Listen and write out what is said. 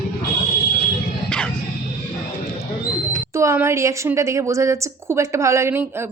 তো আমার রিয়াকশনটা দেখে বোঝা যাচ্ছে খুব একটা ভালো লাগেনি।